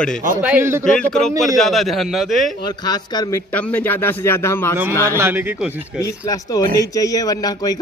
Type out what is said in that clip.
Field crop पर ज्यादा ध्यान ना दे और खासकर मिड टर्म में ज्यादा से ज्यादा मार्क्स नंबर लाने की कोशिश करें। 20+ तो होने ही चाहिए, वरना कोई।